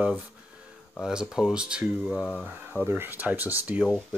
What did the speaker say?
Of, as opposed to other types of steel.